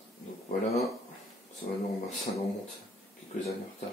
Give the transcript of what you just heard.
Donc voilà, ça nous remonte quelques années en retard.